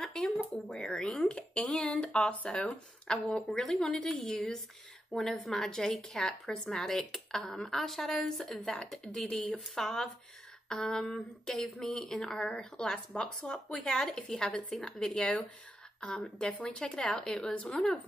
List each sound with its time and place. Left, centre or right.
0.0 s a sound: centre
0.7 s a woman's voice: centre
9.0 s a woman's voice: centre
17.6 s speech: left